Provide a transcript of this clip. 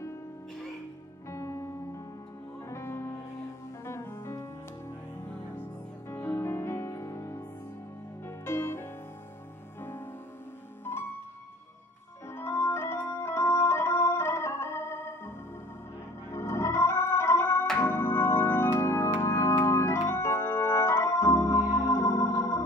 (no speech)